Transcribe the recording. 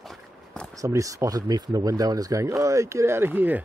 Somebody spotted me from the window and is going, "Oh, get out of here."